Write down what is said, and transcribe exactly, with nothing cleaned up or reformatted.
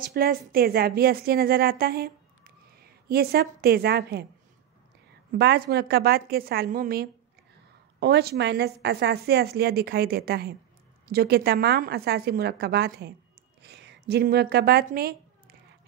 Plus तेज़ाबी असलिया नज़र आता है। ये सब तेज़ाब है। बाज़ मुरक्कबात के सालमों में O H minus असासी असलिया दिखाई देता है, जो कि तमाम असासी मुरक्कबात हैं। जिन मुरक्कबात में।